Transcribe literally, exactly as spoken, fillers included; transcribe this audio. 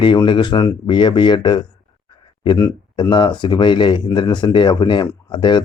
D Unnikrishnan B A B Ed എന്ന സിനിമയിലെ ഇന്ദ്രൻസിന്റെ അഭിനയം അദ്ദേഹം.